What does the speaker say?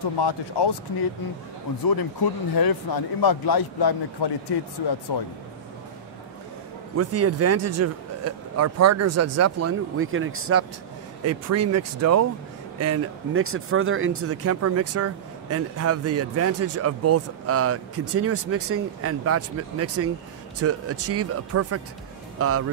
Automatisch auskneten und so dem Kunden helfen, eine immer gleichbleibende Qualität zu erzeugen. With the advantage of our partners at Zeppelin, we can accept a pre-mixed dough and mix it further into the Kemper mixer and have the advantage of both continuous mixing and batch mixing to achieve a perfect